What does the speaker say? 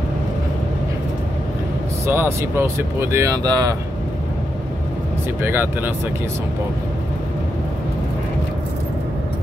Só assim pra você poder andar sem pegar trânsito aqui em São Paulo.